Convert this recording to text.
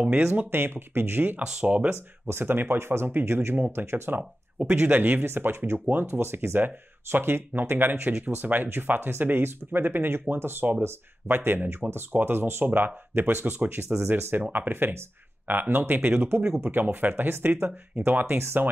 Ao mesmo tempo que pedir as sobras, você também pode fazer um pedido de montante adicional. O pedido é livre, você pode pedir o quanto você quiser, só que não tem garantia de que você vai de fato receber isso, porque vai depender de quantas sobras vai ter, né? De quantas cotas vão sobrar depois que os cotistas exerceram a preferência. Não tem período público, porque é uma oferta restrita, então a atenção